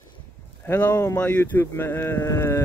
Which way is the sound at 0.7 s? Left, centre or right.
Left.